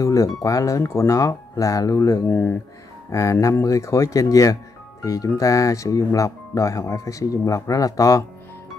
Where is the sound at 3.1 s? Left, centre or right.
Left.